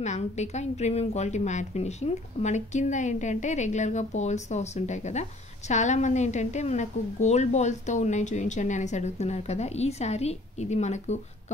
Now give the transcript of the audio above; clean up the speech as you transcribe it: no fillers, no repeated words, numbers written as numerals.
Maang tikka in premium quality matte finishing. మనకి కింద ఏంటంటే రెగ్యులర్గా పోల్స్తో వస్తుంటాయి కదా, చాలామంది ఏంటంటే మనకు గోల్డ్ బాల్స్తో ఉన్నాయి చూపించండి అనేసి అడుగుతున్నారు కదా. ఈ శారీ ఇది మనకు.